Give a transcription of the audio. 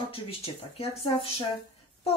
Oczywiście tak jak zawsze.